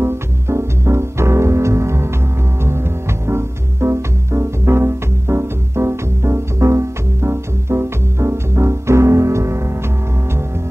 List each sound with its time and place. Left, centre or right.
0.0 s music: right